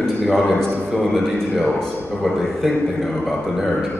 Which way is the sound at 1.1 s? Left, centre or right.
Centre.